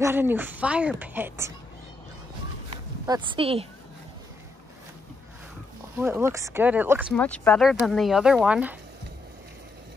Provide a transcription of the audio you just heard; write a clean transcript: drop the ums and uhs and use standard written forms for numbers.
Got a new fire pit. Let's see. Oh, it looks good. It looks much better than the other one.